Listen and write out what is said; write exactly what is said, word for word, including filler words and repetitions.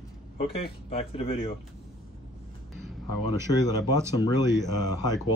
Okay, back to the video. I want to show you that I bought some really uh, high quality.